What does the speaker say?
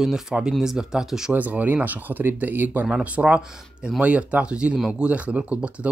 نرفع بيه النسبة بتاعته شوية صغيرين عشان خاطر يبدا يكبر معانا بسرعة. المية بتاعته دي اللي موجودة، خلي بالكم البط ده.